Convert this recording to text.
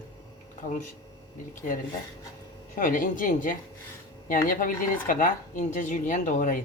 Kalmış bir iki yerinde. Şöyle ince ince, yani yapabildiğiniz kadar ince jülyen doğrayın.